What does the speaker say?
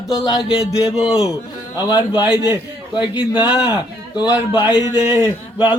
তো লাগে দেব আমার বাইরে। কয় কি না, তোমার বাইরে ভালো।